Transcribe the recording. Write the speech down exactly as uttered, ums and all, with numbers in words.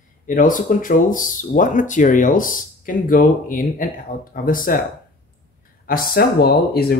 It also controls what materials can go in and out of the cell. A cell wall is a